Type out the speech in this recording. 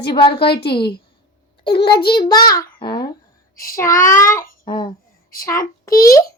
বার কয়টি? ইংরেজি বা। হ্যাঁ। হ্যাঁ। সাতটি।